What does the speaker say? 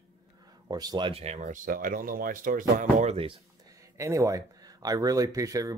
Or sledgehammer. So I don't know why stores don't have more of these. Anyway, I really appreciate everybody.